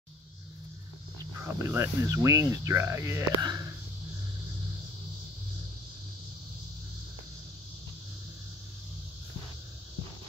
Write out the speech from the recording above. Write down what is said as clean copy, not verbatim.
He's probably letting his wings dry, yeah.